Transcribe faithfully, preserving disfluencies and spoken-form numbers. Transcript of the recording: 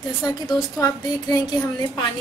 जैसा कि दोस्तों आप देख रहे हैं कि हमने पानी।